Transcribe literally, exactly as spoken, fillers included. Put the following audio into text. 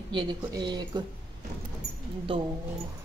ये देखो एक दो।